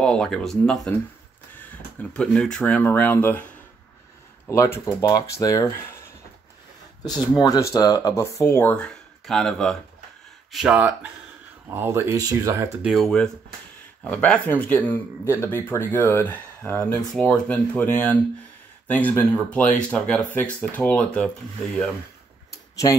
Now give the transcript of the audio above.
Like it was nothing. I'm gonna put new trim around the electrical box there. This is more just a before kind of a shot. All the issues I have to deal with. Now the bathroom's getting to be pretty good. New floor's been put in. Things have been replaced. I've got to fix the toilet, the change.